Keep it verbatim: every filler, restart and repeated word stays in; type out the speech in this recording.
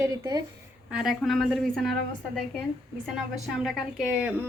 দেরিতে। আর এখন আমাদের বিছানার অবস্থা দেখেন। বিছানা অবশ্য আমরা কালকে।